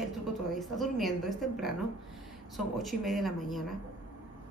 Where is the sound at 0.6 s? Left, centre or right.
Centre.